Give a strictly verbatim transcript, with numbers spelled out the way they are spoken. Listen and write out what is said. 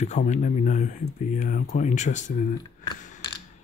A comment, let me know. It'd be uh, I'm quite interested in it.